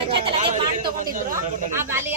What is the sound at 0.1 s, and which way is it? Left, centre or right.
Chatter, right.